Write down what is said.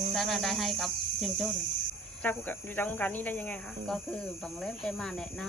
สร้างรายได้ให้กับชุมชน จากอยู่จากโครงการนี้ได้ยังไงคะ ก็คือบางเล่มแกมาแนะน